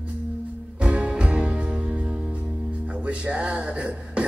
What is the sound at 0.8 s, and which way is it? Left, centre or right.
Music, right.